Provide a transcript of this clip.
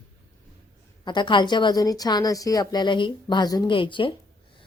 आता खालच्या बाजूने छान अशी आपल्याला ही भाजून घ्यायची.